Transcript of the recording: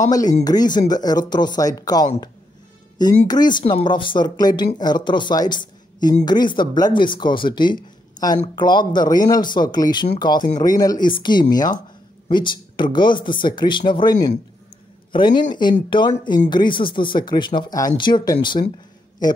Increase in the erythrocyte count. Increased number of circulating erythrocytes increase the blood viscosity and clog the renal circulation, causing renal ischemia, which triggers the secretion of renin. Renin in turn increases the secretion of angiotensin, a